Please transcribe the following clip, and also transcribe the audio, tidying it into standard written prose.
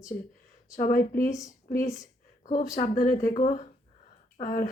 সবাই please please খুব সাবধানে থেকো। আর।